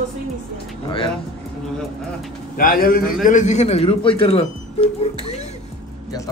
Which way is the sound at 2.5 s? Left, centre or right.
Left.